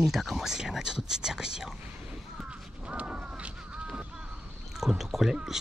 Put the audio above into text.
ぎたかもしれない。ちょっとちっちゃくしよう。今度これ。